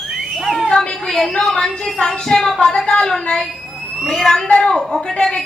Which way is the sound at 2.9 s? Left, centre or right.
Centre.